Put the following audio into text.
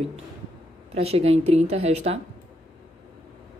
Para chegar em 30, resta